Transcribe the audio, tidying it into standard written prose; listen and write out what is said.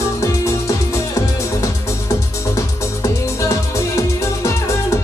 Need to yearn. Think of me a burn.